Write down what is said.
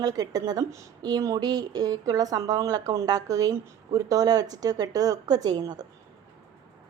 കെട്ടുന്നതും ഈ മുടിക്കുള്ള സംഭവങ്ങളൊക്കെ ഉണ്ടാക്കുകയും കുരുത്തോല വെച്ചിട്ട് കെട്ടുകയൊക്കെ ചെയ്യുന്നത്.